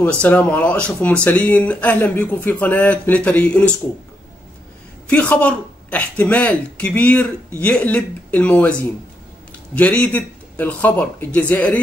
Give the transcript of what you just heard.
والسلام على أشرف المرسلين. أهلا بكم في قناة ميليتري انسكوب. في خبر احتمال كبير يقلب الموازين. جريدة الخبر الجزائرية.